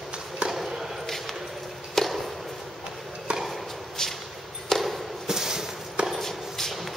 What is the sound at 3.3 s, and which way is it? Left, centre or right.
Chop, right.